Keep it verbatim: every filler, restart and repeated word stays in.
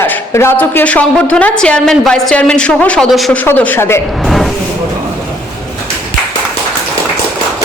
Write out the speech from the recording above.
রাজকীয় সংবর্ধনা chairman, vice chairman সহ সদস্য সদস্যদের।